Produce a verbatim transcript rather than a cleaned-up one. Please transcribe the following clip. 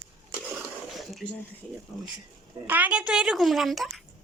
আগে তো এরকম রান্তা।